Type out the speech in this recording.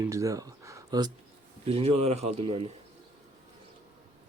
Birinci olarak aldım yani.